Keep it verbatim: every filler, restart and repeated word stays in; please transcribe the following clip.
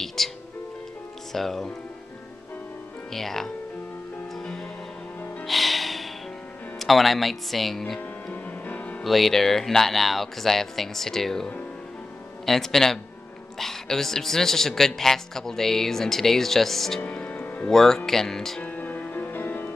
Eat. So, yeah. Oh, and I might sing later. Not now, 'cause I have things to do. And it's been a... It was, it's been such a good past couple days, and today's just work and